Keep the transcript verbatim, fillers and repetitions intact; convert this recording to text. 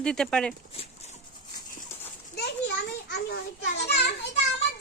দিতে পারে। দেখি আমি আমি অনেক চালাক। এটা আমার।